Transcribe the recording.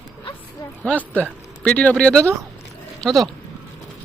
મસ્ત. પીટીનો પીરિયડ હતો? હતો.